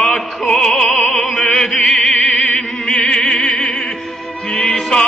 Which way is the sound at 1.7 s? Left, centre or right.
Left.